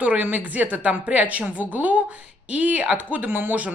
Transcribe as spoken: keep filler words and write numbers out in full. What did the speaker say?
Мы где-то там прячем в углу, и откуда мы можем.